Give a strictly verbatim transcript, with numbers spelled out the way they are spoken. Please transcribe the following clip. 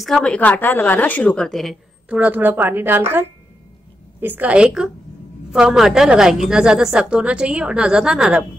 इसका हम एक आटा लगाना शुरू करते हैं। थोड़ा थोड़ा पानी डालकर इसका एक फर्म आटा लगाएंगे, ना ज्यादा सख्त होना चाहिए और ना ज्यादा नरम।